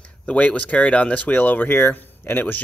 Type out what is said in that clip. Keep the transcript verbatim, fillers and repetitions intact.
The weight was carried on this wheel over here, and it was